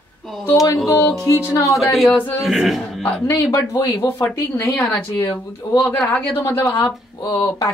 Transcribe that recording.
तो इनको खींचना होता है रिहर्सल्स। नहीं, बट वही वो फटीग नहीं आना चाहिए। वो अगर आ गया तो मतलब आप।